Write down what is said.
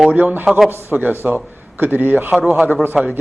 어려운 학업 속에서 그들이 하루하루를 살게.